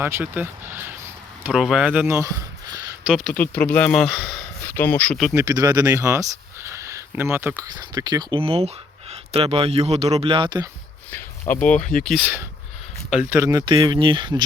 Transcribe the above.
Бачите, проведено. Тобто тут проблема в тому, що тут не підведений газ. Нема таких умов. Треба його доробляти. Або якісь альтернативні.